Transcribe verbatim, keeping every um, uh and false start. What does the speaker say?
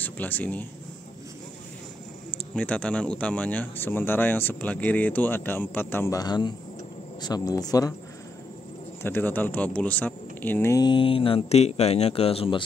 Sebelah sini. Ini tatanan utamanya. Sementara yang sebelah kiri itu ada empat tambahan subwoofer. Jadi total dua puluh sub. Ini nanti kayaknya ke sumber.